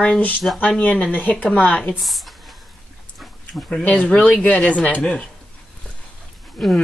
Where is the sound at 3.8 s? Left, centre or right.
Left.